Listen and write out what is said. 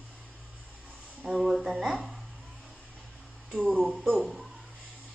അതുപോലെ തന്നെ 2 √2.